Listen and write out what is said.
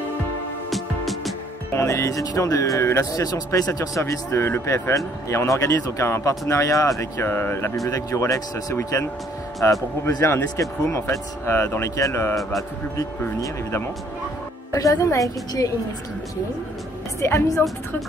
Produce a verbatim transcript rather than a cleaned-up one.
On est les étudiants de l'association Space at Your Service de l'E P F L et on organise donc un partenariat avec euh, la bibliothèque du Rolex ce week-end euh, pour proposer un escape room en fait, euh, dans lequel euh, bah, tout public peut venir évidemment. Aujourd'hui, on a effectué une escape game. C'était amusant, c'était trop